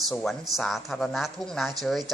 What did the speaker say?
สวนสาธารณะทุ่งนาเชย